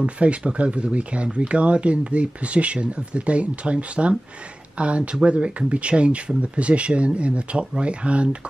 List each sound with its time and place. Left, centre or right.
0.0 s speech: right